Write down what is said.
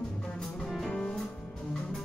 (no speech)